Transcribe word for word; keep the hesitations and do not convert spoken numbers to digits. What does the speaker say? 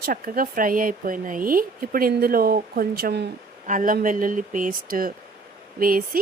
చక్కగా ఫ్రై అయిపోయినాయి. ఇప్పుడు ఇందులో కొంచెం అల్లం వెల్లుల్లి పేస్ట్ వేసి.